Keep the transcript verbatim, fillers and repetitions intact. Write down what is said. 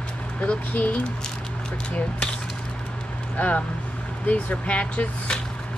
Little key for kids. Um, these are patches.